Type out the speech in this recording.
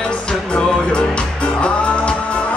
To know you.